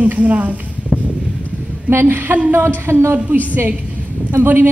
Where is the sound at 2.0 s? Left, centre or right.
Right.